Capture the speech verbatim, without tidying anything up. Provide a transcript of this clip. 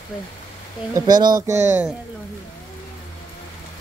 Pues, espero que...